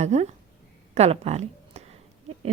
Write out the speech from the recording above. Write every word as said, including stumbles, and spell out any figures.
కలపాలి.